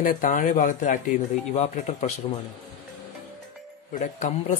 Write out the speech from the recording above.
താഴെ ഭാഗത്ത് ആക്ട് ചെയ്യുന്നത് ഇവാപ്പറേറ്റർ പ്രഷറുമാണ്. ഇവിടെ കംപ്രസ്.